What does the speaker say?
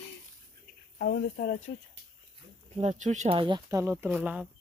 ¿A dónde está la chucha? La chucha allá está al otro lado.